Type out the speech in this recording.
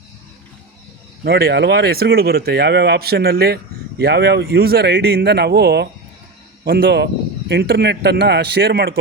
ನೋಡಿ, ಹಲವಾರು ಹೆಸರುಗಳು ಬರುತ್ತೆ. ಯಾವ್ಯಾವ ಆಪ್ಷನ್ನಲ್ಲಿ ಯಾವ್ಯಾವ ಯೂಸರ್ ಐಡಿಯಿಂದ ನಾವು ಒಂದು ಇಂಟರ್ನೆಟ್ಟನ್ನು ಶೇರ್ ಮಾಡ್ಕೊ.